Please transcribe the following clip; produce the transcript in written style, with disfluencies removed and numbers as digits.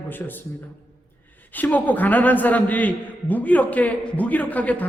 것이었습니다. 힘없고 가난한 사람들이 무기력하게.